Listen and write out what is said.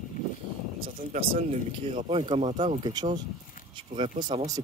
Une certaine personne ne m'écrira pas un commentaire ou quelque chose, je pourrais pas savoir c'est